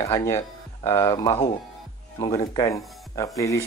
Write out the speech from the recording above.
Hanya mahu menggunakan playlist.